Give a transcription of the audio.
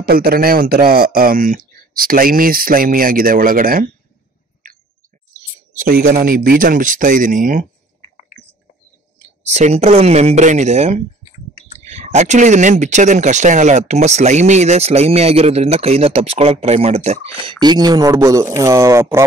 Apple ಥರನೇ ಒಂಥರ ಸ್ಲೈಮಿ ಸ್ಲೈಮಿ ಆಗಿದೆ ಒಳಗಡೆ. ಸೊ ಈಗ ನಾನು ಈ ಬೀಜನ ಬಿಚ್ತಾ ಇದ್ದೀನಿ. ಸೆಂಟ್ರಲ್ ಒಂದು ಮೆಂಬ್ರೇನ್ ಇದೆ. ಆ್ಯಕ್ಚುಲಿ ಇದನ್ನೇನು ಬಿಚ್ಚೋದೇನು ಕಷ್ಟ ಏನಲ್ಲ, ತುಂಬ ಸ್ಲೈಮಿ ಇದೆ. ಸ್ಲೈಮಿ ಆಗಿರೋದ್ರಿಂದ ಕೈಯಿಂದ ತಪ್ಸ್ಕೊಳಕ್ ಟ್ರೈ ಮಾಡುತ್ತೆ. ಈಗ ನೀವು ನೋಡ್ಬೋದು.